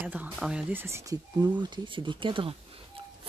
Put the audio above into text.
Cadres. Oh, regardez, ça c'était une nouveauté, c'est des cadres.